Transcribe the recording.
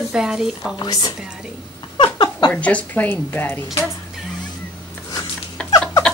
A baddie, always a baddie. Or just plain batty. Just.